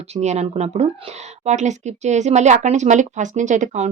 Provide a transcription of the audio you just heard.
వచ్చింది అని అనుకున్నప్పుడు వాటిని స్కిప్ చేసి మళ్ళీ అక్కడి నుంచి మళ్ళీ ఫస్ట్ నుంచి అయితే కౌంట్.